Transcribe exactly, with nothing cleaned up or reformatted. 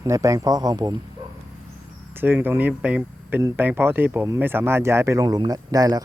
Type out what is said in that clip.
ในแปลงเพาะของผม ซึ่งตรงนี้เป็นเป็นแปลงเพาะที่ผมไม่สามารถย้ายไปลงหลุมได้แล้ว